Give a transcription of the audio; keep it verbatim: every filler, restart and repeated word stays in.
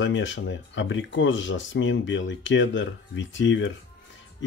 Замешаны абрикос, жасмин, белый кедр, ветивер.